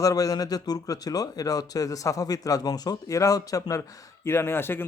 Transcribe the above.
আজারবাইজানের যে তুর্করা ছিল, এরা হচ্ছে যে সাফাভিদ রাজবংশ, এরা হচ্ছে আপনার ইরানে আসে।